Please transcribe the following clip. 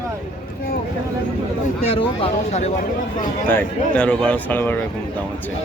13, 12, 12.5। তাই 13, 12, 12.5 এরকম দাম হচ্ছে।